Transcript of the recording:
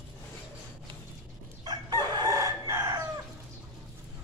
(no speech)